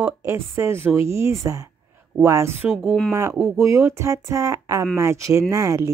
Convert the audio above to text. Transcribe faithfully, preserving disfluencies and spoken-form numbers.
Esezoyiza, wasukuma ukuyothatha amajenali.